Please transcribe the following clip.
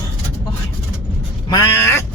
โอ้ย มา